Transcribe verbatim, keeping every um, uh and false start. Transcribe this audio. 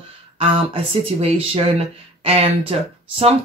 um, a situation, and uh, some.